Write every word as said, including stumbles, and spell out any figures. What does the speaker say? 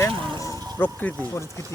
মানুষ প্রকৃতি। পরিস্থিতি।